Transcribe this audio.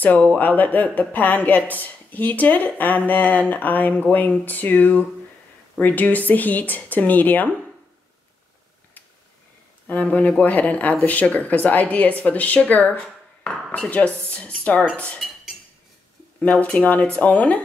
So I'll let the pan get heated, and then I'm going to reduce the heat to medium. And I'm going to go ahead and add the sugar, because the idea is for the sugar to just start melting on its own.